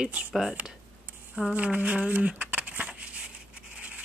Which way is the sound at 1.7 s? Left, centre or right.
Right.